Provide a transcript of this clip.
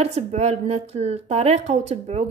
تبعوا البنات الطريقة وتبعوا.